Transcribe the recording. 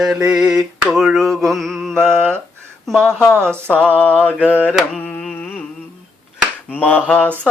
ലേക്കൊഴുകുന്ന മഹാസാഗരം.